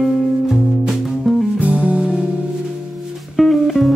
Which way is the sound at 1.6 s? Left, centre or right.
Right.